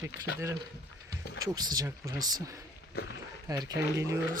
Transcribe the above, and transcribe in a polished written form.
Teşekkür ederim. Çok sıcak burası. Erken geliyoruz.